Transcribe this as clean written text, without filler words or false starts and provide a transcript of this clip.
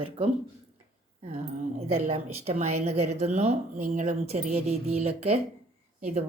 എല്ലാവർക്കും ഇതെല്ലാം ഇഷ്ടമായെന്ന് കരുതുന്നു. നിങ്ങളും ചെറിയ രീതിയിലൊക്കെ ഇത്.